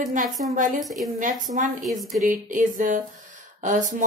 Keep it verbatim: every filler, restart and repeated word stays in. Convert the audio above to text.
With maximum values, if max one is great is uh, uh, small.